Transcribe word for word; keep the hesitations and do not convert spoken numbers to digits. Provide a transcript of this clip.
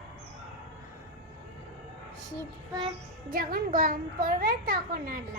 শীত যখন গরম পড়বে তখন আর।